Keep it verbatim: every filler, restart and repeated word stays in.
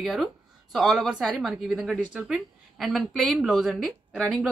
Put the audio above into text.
అడిగారు. So all over sari మనకి ఈ విధంగా digital print and మనకి ప్లెయిన్ బ్లౌజ్ అండి, రన్నింగ్ బ్లౌజ్.